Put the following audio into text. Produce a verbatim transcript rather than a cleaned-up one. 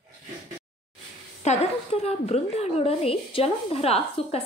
ತದನಂತರ ಬೃಂದಾಳೊಡನೆ ಜಲಂಧರ ಸುಖ.